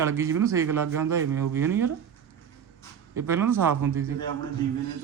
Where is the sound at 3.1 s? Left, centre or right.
Centre.